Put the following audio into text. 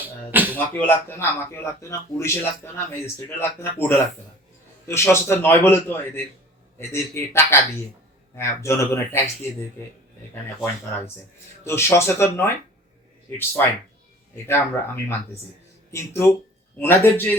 তোমাকেও লাগতো না, আমাকেও লাগতো না, পুলিশে লাগতো না, ম্যাজিস্ট্রেটে লাগতো না, কোর্টে লাগতো না। তো সচেতন নয় বলে তো এদেরকে টাকা দিয়ে, জনগণের ট্যাক্স দিয়ে এদেরকে এখানে অ্যাপয়েন্ট করা হয়েছে। তো সচেতন নয়, it's fine, এটা আমি মানতেছি। কিন্তু ওনাদের যে